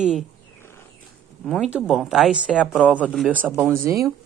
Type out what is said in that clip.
Muito bom, tá? Isso é a prova do meu sabãozinho.